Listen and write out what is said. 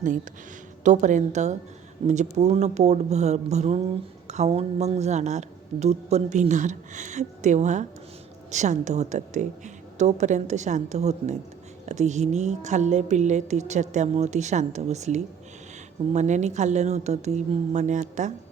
नाहीत तोपर्यंत, म्हणजे पूर्ण पोट भरून खाऊन मग जाणार, दूध पण पिणार, तेव्हा शांत होतात ते. तोपर्यंत शांत होत नाहीत. आता हिनी खाल्ले पिल्ले तिच्या, त्यामुळं ती शांत बसली. मन्यानी खाल्लं नव्हतं, ती मन्या आता.